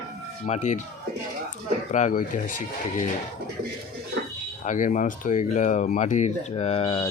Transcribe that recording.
মাটির প্রাগ ঐতিহাসিক থেকে আগের মানুষ তো এগুলা মাটির।